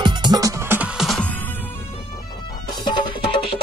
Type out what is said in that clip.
(no speech)